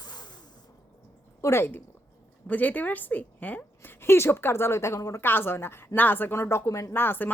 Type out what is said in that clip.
উড়াই দিব। বুঝাইতে পারছি? হ্যাঁ, এইসব কার্যালয়তে এখন কোনো কাজ হয় না, না আছে কোনো ডকুমেন্ট, না আছে।